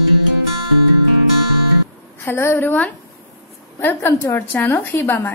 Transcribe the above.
Hello everyone, welcome to our channel Hiba.